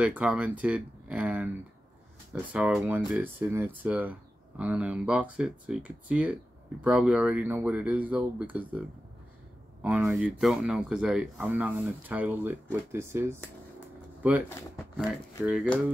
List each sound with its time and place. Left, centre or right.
0.0 s speech: centre
2.5 s speech: centre
14.5 s speech: centre
15.4 s speech: centre